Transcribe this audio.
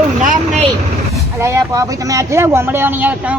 નામ નહીં. અલા યાર ભાઈ, તમે આ છે ગામડે યાર તમે.